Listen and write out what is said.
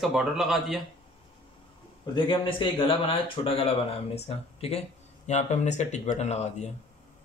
इसका बॉर्डर लगा दिया और देखिए हमने इसका एक गला बनाया, छोटा गला बनाया हमने इसका, ठीक है। यहाँ पे हमने इसका टिच बटन लगा दिया।